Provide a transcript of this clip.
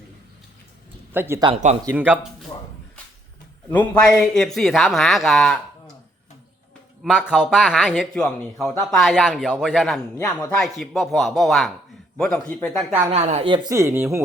ตะกี้ตั้งกล้องกินกับ หนุ่มไผ่ FC ถามหากะ มักเข้าป่าหาเห็ดช่วงนี้ เข้าแต่ป่าอย่างเดียว เพราะฉะนั้นยามเฮาถ่ายคลิปบ่พ้อบ่ว่าง บ่ต้องคิดไปต่างๆ นานา FC นี่ฮู้